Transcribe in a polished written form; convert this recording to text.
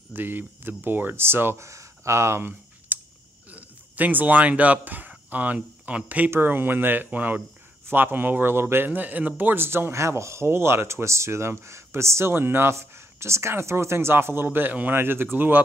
the board. So things lined up on paper, and when I would flop them over a little bit, and the boards don't have a whole lot of twists to them, but still enough just to kind of throw things off a little bit. And when I did the glue up,